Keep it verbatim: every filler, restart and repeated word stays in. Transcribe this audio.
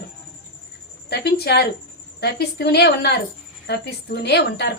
తపించారు, తపిస్తూనే ఉన్నారు, తపిస్తూనే ఉంటారు.